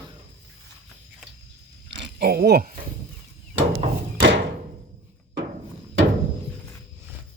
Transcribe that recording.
โอ้โห